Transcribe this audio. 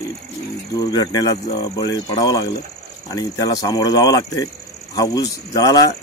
दुर्घटनेला बळी पडावं लागलं आणि त्याला सामोरं जावं लागतंय. हा ऊस जळाला.